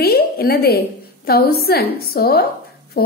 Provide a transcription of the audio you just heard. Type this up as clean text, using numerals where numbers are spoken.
என்னது? 1000. So.